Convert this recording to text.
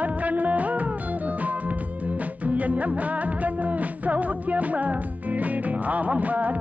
கண்ணு, என்னம்மா கண்ணு சௌக்கியம்மா? ஆமம்மா.